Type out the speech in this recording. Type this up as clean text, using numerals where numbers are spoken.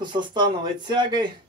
Со становой тягой.